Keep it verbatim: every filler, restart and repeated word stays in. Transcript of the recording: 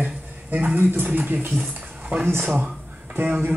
É muito creepy aqui. Olhem só. Tem ali